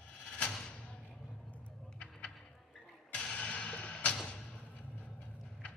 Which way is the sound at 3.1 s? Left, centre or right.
Left.